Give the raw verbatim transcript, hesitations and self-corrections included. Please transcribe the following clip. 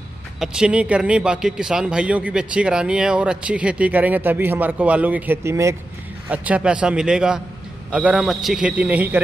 अच्छी नहीं करनी, बाकी किसान भाइयों की भी अच्छी करानी है। और अच्छी खेती करेंगे तभी हमारे को आलू की खेती में एक अच्छा पैसा मिलेगा। अगर हम अच्छी खेती नहीं करें।